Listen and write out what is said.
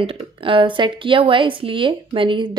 Set किया हुआ है, इसलिए मैंने।